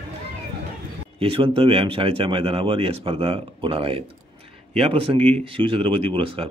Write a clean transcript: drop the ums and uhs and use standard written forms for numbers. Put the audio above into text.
यशवंत व्यायामशाळेच्या मैदानावर या स्पर्धा होणार आहेत. याप्रसंगी शिवछत्रपती पुरस्कार.